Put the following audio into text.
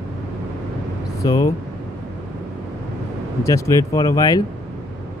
So just wait for a while.